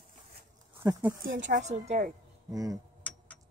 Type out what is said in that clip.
Didn't try some dirt.